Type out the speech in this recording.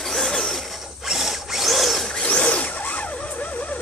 (no speech)